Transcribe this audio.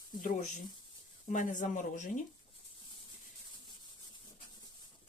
Дрожжі у мене заморожені.